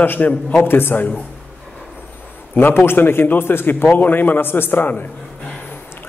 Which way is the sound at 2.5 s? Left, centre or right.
Left.